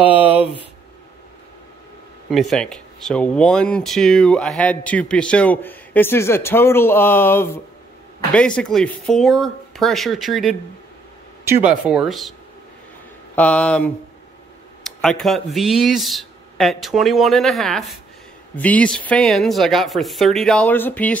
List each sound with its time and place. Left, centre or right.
0.0 s speech: centre
2.3 s speech: centre
13.4 s speech: centre